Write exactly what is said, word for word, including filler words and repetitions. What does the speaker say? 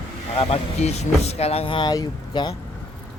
Makapag-chismis ka lang, hayop ka.